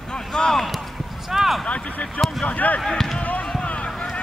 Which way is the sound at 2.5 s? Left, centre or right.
Left.